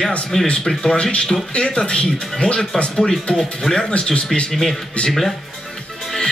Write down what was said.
Я осмелюсь предположить, что этот хит может поспорить по популярности с песнями «Земля».